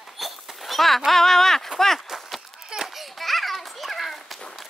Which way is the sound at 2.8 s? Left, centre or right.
Centre.